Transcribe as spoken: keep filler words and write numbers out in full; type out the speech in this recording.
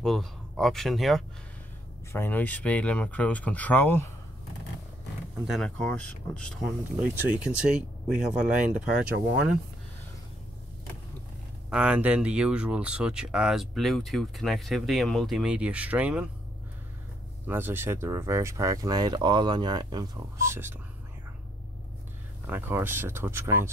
Option here. Very nice speed limit cruise control. And then of course I'll just turn the light so you can see we have a lane departure warning, and then the usual such as Bluetooth connectivity and multimedia streaming, and as I said, the reverse parking aid, all on your info system here, and of course the touchscreen.